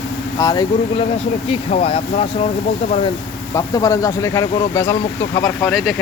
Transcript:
আর এই গরুগুলোকে আসলে কি খাওয়ায় আপনারা আসলে অনেকে বলতে পারবেন, ভাবতে পারেন যে আসলে এখানে কোনো ভেজালমুক্ত খাবার খাওয়ায়। এই দেখেন।